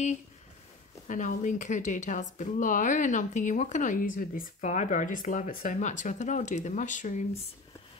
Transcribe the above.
And I'll link her details below. And I'm thinking, what can I use with this fibre? I just love it so much. I thought I'll do the mushrooms.